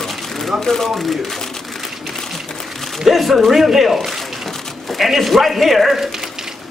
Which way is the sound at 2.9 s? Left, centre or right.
Centre.